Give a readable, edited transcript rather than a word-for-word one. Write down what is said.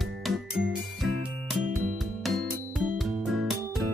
(no speech)